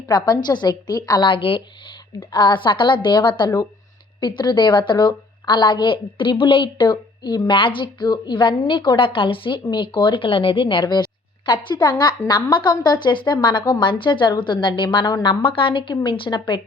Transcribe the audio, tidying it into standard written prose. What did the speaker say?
ప్రపంచ శక్తి, అలాగే సకల దేవతలు, పితృదేవతలు, అలాగే 888, ఈ మ్యాజిక్ ఇవన్నీ కూడా కలిసి మీ కోరికలు అనేది నెరవేరు. ఖచ్చితంగా నమ్మకంతో చేస్తే మనకు మంచి జరుగుతుందండి. మనం నమ్మకానికి మించిన.